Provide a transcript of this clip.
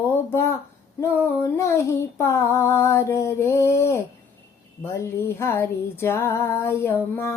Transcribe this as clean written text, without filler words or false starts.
શોભાનો નહીં પાર રે, બલિહારી જાય.